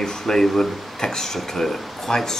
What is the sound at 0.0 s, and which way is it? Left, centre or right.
Speech, centre.